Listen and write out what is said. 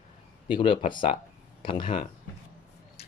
นี่เขาเรียกผัสสะทั้งห้า